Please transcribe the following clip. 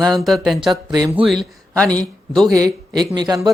लग्नानंतर त्यांच्यात प्रेम होईल आणि दोघे एकमेकांवर.